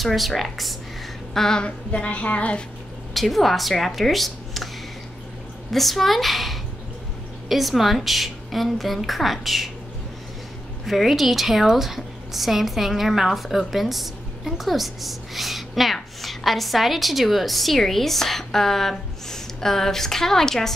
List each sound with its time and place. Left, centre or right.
0.0 s speech: centre
1.9 s a woman's voice: left
3.2 s speech: centre
5.7 s a woman's voice: centre
10.9 s speech: centre